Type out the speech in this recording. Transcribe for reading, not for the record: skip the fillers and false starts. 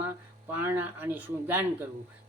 પારણા અને શું દાન કરવું?